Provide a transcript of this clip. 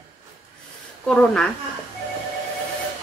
Corona.